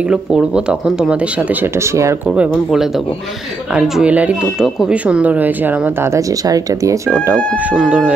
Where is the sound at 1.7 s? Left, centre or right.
Right.